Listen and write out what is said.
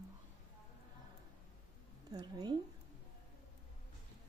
Три.